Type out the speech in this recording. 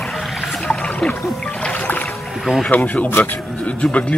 Tylko musiałbym się ubrać. Dziubek.